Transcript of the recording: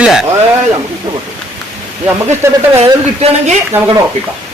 ഇല്ലേ? നമുക്ക് ഇഷ്ടപ്പെട്ടു. നമുക്ക് ഇഷ്ടപ്പെട്ട വേറെ കിട്ടുകയാണെങ്കിൽ നമുക്കത് ഉറപ്പിക്കാം.